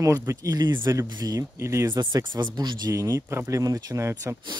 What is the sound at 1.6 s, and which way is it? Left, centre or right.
Speech, right.